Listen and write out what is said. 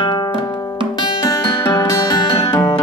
(no speech)